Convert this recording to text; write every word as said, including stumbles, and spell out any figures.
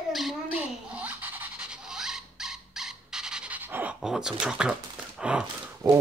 Mommy. Oh, I want some chocolate. Oh.